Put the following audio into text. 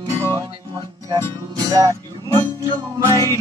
खोले मनका कुरा यो मुटुमै।